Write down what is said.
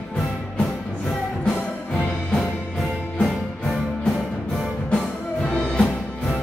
Zeg het wat ik.